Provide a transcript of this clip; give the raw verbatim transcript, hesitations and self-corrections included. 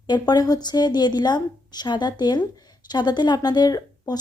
এরপরে হচ্ছে দিয়ে দিলাম সাদা তেল। সাদা তেল আপনাদের।